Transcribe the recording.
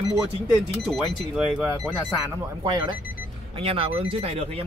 Mua chính tên chính chủ anh chị, người có nhà sàn lắm rồi, em quay vào đấy. Anh em nào ưng chiếc này được thì em.